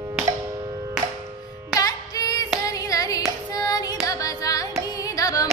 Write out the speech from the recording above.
Ga ri sa ni da ri sa ni da pa sa ni da pa.